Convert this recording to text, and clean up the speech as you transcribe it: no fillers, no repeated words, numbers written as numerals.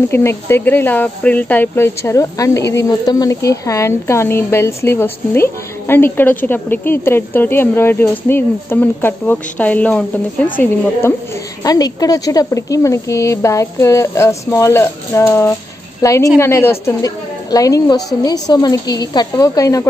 మనకి నెక్ దగ్గర ఇలా ప్రిల్ టైప్లో ఇచ్చారు. అండ్ ఇది మొత్తం మనకి హ్యాండ్ కానీ బెల్ స్లీవ్ వస్తుంది. అండ్ ఇక్కడ వచ్చేటప్పటికి థ్రెడ్ తోటి ఎంబ్రాయిడరీ వస్తుంది. ఇది మొత్తం మనకి కట్ వర్క్ స్టైల్లో ఉంటుంది ఫ్రెండ్స్ ఇది మొత్తం. అండ్ ఇక్కడ వచ్చేటప్పటికి మనకి back small lining అనేది వస్తుంది, లైనింగ్ వస్తుంది. సో మనకి కట్ వర్క్ అయినా.